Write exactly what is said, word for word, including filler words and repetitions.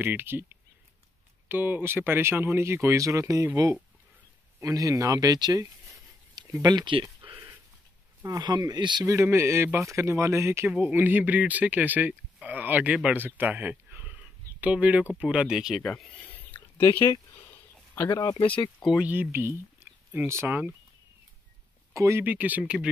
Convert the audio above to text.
Breed की, तो उसे परेशान होने की कोई ज़रूरत नहीं, वो उन्हें ना बेचे। बल्कि हम इस वीडियो में बात करने वाले हैं कि वो उन्हीं ब्रीड से कैसे आगे बढ़ सकता है। तो वीडियो को पूरा देखिएगा। देखिए, अगर आप में से कोई भी इंसान कोई भी किस्म की ब्रीड।